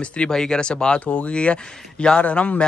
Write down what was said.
मिस्त्री भाई वगैरह से बात हो गई है यार। अरम।